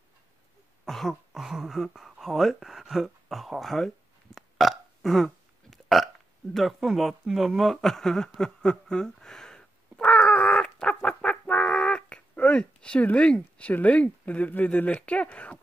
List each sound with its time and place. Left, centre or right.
0.8 s speech: centre; by 15.6 s left